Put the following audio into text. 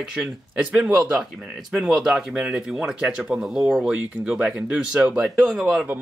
It's been well documented. It's been well documented. If you want to catch up on the lore, well, you can go back and do so, but feeling a lot of